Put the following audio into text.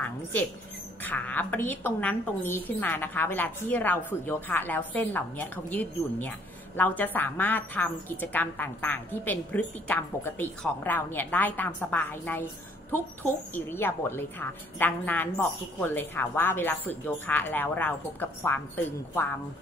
งเจ็บขาปรี๊ดตรงนั้นตรงนี้ขึ้นมานะคะ เวลาที่เราฝึกโยคะแล้วเส้นเหล่านี้เขายืดหยุ่นเนี่ยเราจะสามารถทำกิจกรรมต่างๆ ที่เป็นพฤติกรรมปกติของเราเนี่ยได้ตามสบายในทุกๆอิริยาบถเลยค่ะ ดังนั้นบอกทุกคนเลยค่ะว่าเวลาฝึกโยคะแล้วเราพบกับความตึงความ